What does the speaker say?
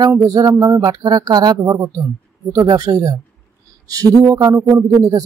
বেচারাম নামে বাটখারা কারা ব্যবহার করতেন? উত্তর ব্যবসায়ীরা। সিধু ও কানু কোন বিদ্রোহের নেতা?